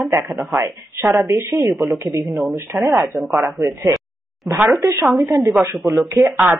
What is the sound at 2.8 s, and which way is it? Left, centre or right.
Speech, right.